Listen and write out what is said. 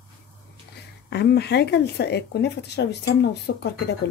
اهم حاجة الكنافه تشرب السمنة والسكر كده كله.